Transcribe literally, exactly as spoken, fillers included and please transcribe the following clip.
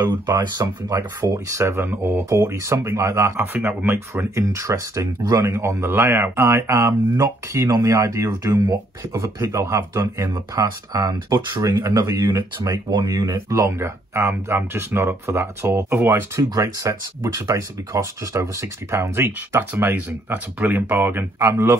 By something like a forty-seven or forty, something like that. I think that would make for an interesting running on the layout. I am not keen on the idea of doing what other people have done in the past and butchering another unit to make one unit longer. I'm, I'm just not up for that at all. Otherwise, two great sets, which basically cost just over sixty pounds each. That's amazing. That's a brilliant bargain. I'm loving